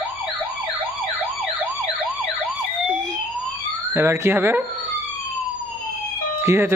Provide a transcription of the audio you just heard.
এবার কি হবে? কি হয়েছে?